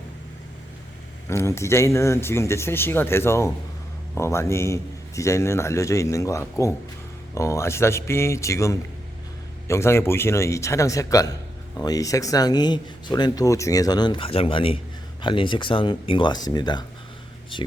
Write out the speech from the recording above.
디자인은 지금 이제 출시가 돼서 많이 디자인은 알려져 있는 것 같고, 아시다시피 지금 영상에 보이시는 이 차량 색깔, 이 색상이 쏘렌토 중에서는 가장 많이 팔린 색상인 것 같습니다. 지금.